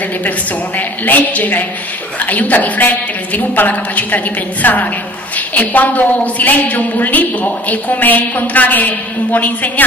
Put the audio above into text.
Delle persone. Leggere aiuta a riflettere, sviluppa la capacità di pensare e quando si legge un buon libro è come incontrare un buon insegnante.